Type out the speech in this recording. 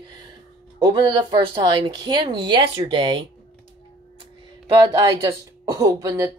Opened it the first time. It came yesterday, but I just opened it.